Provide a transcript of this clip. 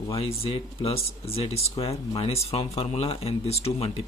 Yz plus z square minus from formula and this two multiply.